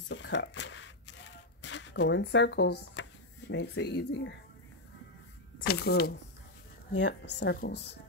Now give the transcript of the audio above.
A cup. Go in circles. Makes it easier to glue. Yep, circles.